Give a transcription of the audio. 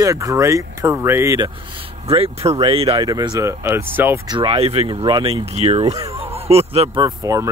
A great parade item is a self-driving running gear with a performance.